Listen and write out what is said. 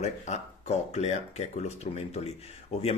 A coclea, che è quello strumento lì. Ovviamente.